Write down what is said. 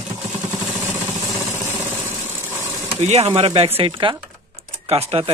तो ये हमारा बैक साइड का कास्टा।